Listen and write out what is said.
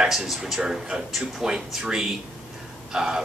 Taxes, which are 2.3.